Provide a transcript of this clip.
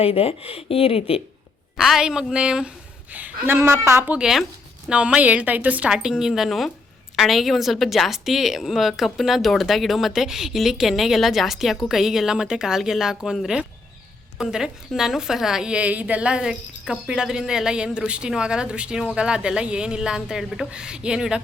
ಇದೆ ಈ ರೀತಿ. ಹಾಯ್ ಮಗ್ನೆ. ನಮ್ಮ ಪಾಪುಗೆ ನಮ್ಮಮ್ಮ ಹೇಳ್ತಾ ಇತ್ತು ಸ್ಟಾರ್ಟಿಂಗಿಂದನೂ, ಹಣೆಗೆ ಒಂದು ಸ್ವಲ್ಪ ಜಾಸ್ತಿ ಕಪ್ಪನ್ನ ದೊಡ್ಡದಾಗಿಡು, ಮತ್ತು ಇಲ್ಲಿ ಕೆನ್ನೆಗೆಲ್ಲ ಜಾಸ್ತಿ ಹಾಕು, ಕೈಗೆಲ್ಲ ಮತ್ತು ಕಾಲಿಗೆಲ್ಲ ಹಾಕು. ಅಂದರೆ ನಾನು ಇದೆಲ್ಲ ಕಪ್ಪಿಡೋದ್ರಿಂದ ಎಲ್ಲ ಏನು ದೃಷ್ಟಿನೂ ಆಗಲ್ಲ, ದೃಷ್ಟಿನೂ ಹೋಗಲ್ಲ, ಅದೆಲ್ಲ ಏನಿಲ್ಲ ಅಂತ ಹೇಳ್ಬಿಟ್ಟು ಏನು ಇಡೋಕೆ.